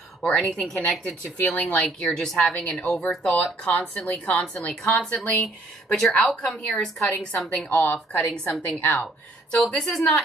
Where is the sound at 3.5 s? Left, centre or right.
Left.